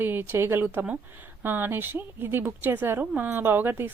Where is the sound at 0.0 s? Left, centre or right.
Right.